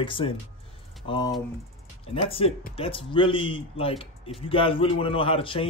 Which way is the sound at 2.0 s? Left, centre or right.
Centre.